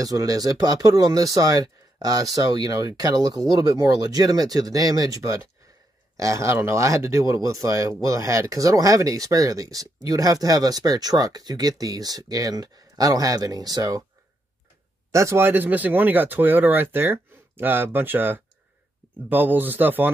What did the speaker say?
Is what it is. I put it on this side, so, you know, it kind of look a little bit more legitimate to the damage, but I don't know. I had to do with what I had, because I don't have any spare of these. You would have to have a spare truck to get these, and I don't have any, so that's why it is missing one. You got Toyota right there, a bunch of bubbles and stuff on.